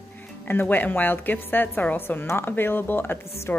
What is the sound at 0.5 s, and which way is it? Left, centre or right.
A woman's voice, left.